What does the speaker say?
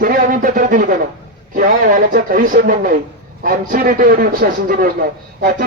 तरी आम्ही पत्र दिले त्यांना की या अहवालाचा काही संबंध नाही, आमची रिटेवाडी उपसा सिंचन योजना.